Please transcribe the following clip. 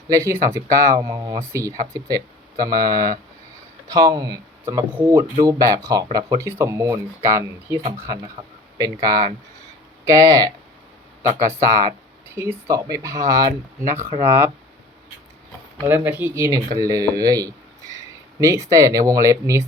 เลขที่ 39ม4/17 จะมา ท่องจะมาพูดรูปแบบของประพจน์ที่สมมูลกันที่สำคัญนะครับ เป็นการ แก้ ตรรกศาสตร์ที่สอบไม่ผ่านนะครับ มาเริ่มกันที่ e 1กันเลย นิเสธในวงเล็บนิ